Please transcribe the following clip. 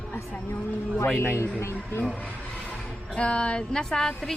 Asan yung Y90? Y90? Oo. Nasa 3